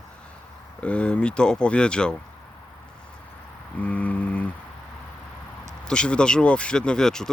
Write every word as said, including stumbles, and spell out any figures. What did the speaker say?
Mi to opowiedział. To się wydarzyło w średniowieczu. To